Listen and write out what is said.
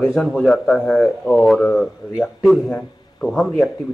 हो जाता है और रिएक्टिव हैं, तो हम रिएक्टिविटी।